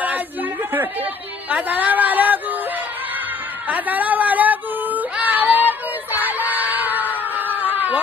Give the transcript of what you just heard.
Assalamu alaikum. Assalamu alaikum. Alaikum salam.